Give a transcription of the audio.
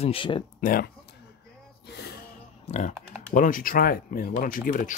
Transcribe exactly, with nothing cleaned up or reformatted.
And shit. Yeah. Yeah. Why don't you try it, man? Why don't you give it a try?